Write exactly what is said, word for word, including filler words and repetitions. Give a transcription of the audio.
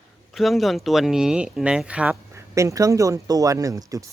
เครื่องยนต์ตัวนี้นะครับ เป็นเครื่องยนต์ตัว